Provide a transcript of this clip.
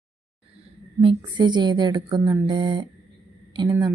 Mix ചെയ്തെടുക്കുന്നുണ്ട്. ഇനി.